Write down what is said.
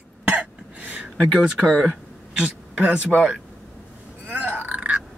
A ghost car just passed by.